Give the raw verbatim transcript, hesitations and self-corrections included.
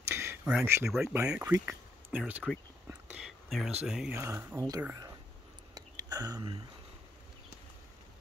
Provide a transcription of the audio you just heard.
We're actually right by a Creek. There's the Creek. There's a uh, older um,